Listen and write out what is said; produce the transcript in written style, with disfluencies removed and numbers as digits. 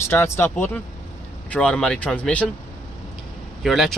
Start stop button with your automatic transmission, your electronic.